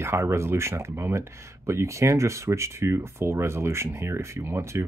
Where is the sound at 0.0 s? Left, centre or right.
Right.